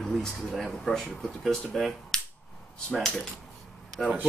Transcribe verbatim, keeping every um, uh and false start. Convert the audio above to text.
Release, because then I have the pressure to put the piston back. Smack it. That'll